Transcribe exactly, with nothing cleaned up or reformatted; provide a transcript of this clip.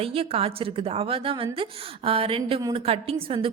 காய்ச்சிருக்குது. அவள் தான் வந்து ரெண்டு மூணு கட்டிங்ஸ் வந்து.